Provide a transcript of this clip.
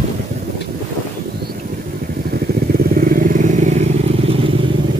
(no speech)